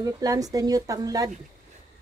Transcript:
We plant the new tanglad.